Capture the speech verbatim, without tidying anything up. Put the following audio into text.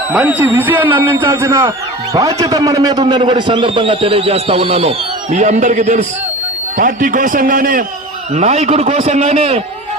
మంచి విజయాన్ని అందించాల్సిన బాధ్యత మన మీద ఉందని కూడా ఈ సందర్భంగా తెలియజేస్తా ఉన్నాను. మీ అందరికీ తెలుసు, పార్టీ కోసంగానే, నాయకుడి కోసంగానే.